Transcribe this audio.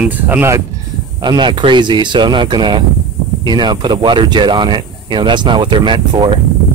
I'm not crazy, so I'm not gonna, you know, put a water jet on it. You know, that's not what they're meant for.